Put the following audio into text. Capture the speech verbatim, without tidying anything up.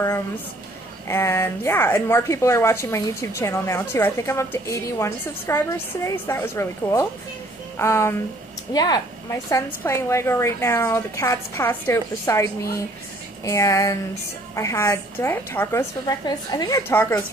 Forums. And yeah, and more people are watching my YouTube channel now too. I think I'm up to eighty-one subscribers today, so that was really cool. Um, yeah, my son's playing Lego right now. The cat's passed out beside me. And I had, did I have tacos for breakfast? I think I had tacos.